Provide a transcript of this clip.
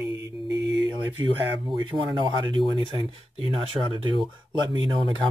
If you want to know how to do anything that you're not sure how to do, let me know in the comments.